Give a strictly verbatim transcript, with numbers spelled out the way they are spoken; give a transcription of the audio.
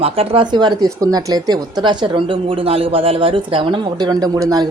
మకర రాశి వారు తీసుకున్నట్లయితే ఉత్తరాశ రెండు మూడు నాలుగు పాదాల వారు, శ్రవణం ఒకటి రెండు మూడు నాలుగు.